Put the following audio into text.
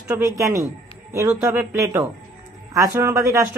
রাষ্ট্রবিজ্ঞানী? এর উত্তর হবে প্লেটো। আচরণবাদী রাষ্ট্র।